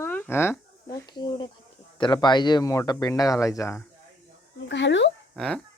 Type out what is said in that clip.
हा? बाकी एवढं खाते. त्याला पाहिजे मोठा पेंडा घालायचा. घालू? हा.